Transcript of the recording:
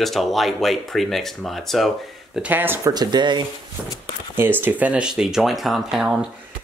Just a lightweight premixed mud. So the task for today is to finish the joint compound.